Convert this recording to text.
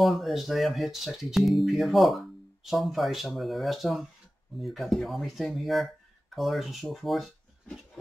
One is the MH-60G Pavehawk, something very similar to the rest of them. Only you've got the army theme here, colours and so forth.